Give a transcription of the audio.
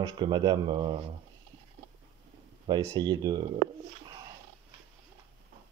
Que madame va essayer de.